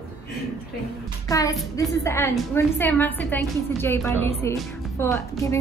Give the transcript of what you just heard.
Guys, this is the end. We want to say a massive thank you to J by Lucy for giving